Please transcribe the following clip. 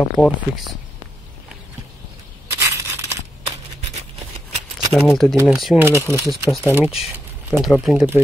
Powerfix. Sunt mai multe dimensiuni, le folosesc pe astea mici pentru a prinde pe